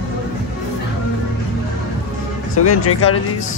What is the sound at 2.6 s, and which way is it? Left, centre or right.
Speech, left.